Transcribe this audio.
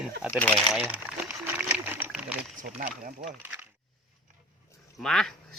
เอาแต่หน่วยหอย จะไปสดน้ำถึงน้ำพวก มา